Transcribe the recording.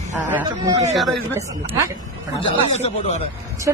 মন্তেশ্বর বাড়িতে সেলিব্রেশন করা হয়েছে।